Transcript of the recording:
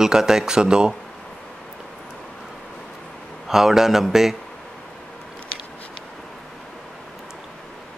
Kolkata 102, Howrah 90।